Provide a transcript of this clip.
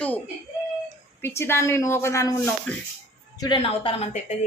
పిచ్చిదాన్ని నువ్వు ఒకదాన్ని ఉన్నావు. చూడండి అవతారం అంత ఎట్ట.